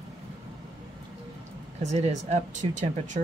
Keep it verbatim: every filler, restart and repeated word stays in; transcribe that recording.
'cause it is up to temperature.